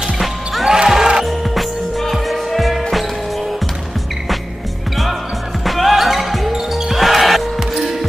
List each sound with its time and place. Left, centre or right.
0.7 s basketball bounce: centre
1.2 s music: centre
5.7 s basketball bounce: centre
6.7 s music: centre